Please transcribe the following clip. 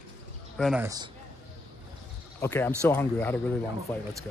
Very nice. Okay, I'm so hungry. I had a really long flight. Let's go.